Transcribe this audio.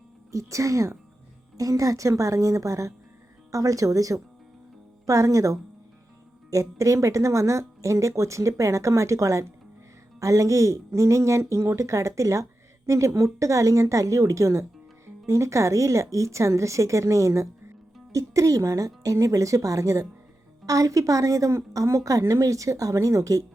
ഇച്ചായ, എന്താ അച്ഛൻ പറഞ്ഞെന്ന് പറ, അവൾ ചോദിച്ചു. പറഞ്ഞതോ? എത്രയും പെട്ടെന്ന് വന്ന് എന്റെ കൊച്ചിന്റെ പിണക്കം മാറ്റിക്കൊള്ളാൻ, അല്ലെങ്കിൽ നിന്നെ ഞാൻ ഇങ്ങോട്ട് കടത്തില്ല, നിന്റെ മുട്ടുകാലി ഞാൻ തല്ലി ഓടിക്കുമെന്ന്. നിനക്കറിയില്ല ഈ ചന്ദ്രശേഖരനെ എന്ന്. ഇത്രയുമാണ് എന്നെ വിളിച്ചു പറഞ്ഞത്. ആൽഫി പറഞ്ഞതും അമ്മു കണ്ണുമിഴിച്ച് അവനെ നോക്കി.